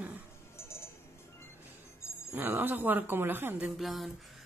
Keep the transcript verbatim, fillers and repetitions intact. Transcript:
No, vamos a jugar como la gente, en plan.